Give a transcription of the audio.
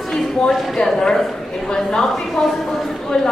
More together, it will not be possible to do a